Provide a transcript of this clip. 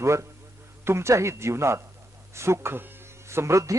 ईश्वर तुमच्याही जीवनात सुख समृद्धी.